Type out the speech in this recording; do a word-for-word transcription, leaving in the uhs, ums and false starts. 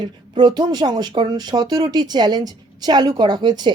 প্রথম সংস্করণ সতেরোটি চ্যালেঞ্জ চালু করা হয়েছে।